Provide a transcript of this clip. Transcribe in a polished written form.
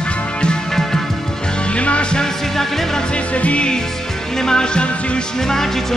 Nemá šanci, tak nevracej se víc, nemá šanci, už nemá ti co.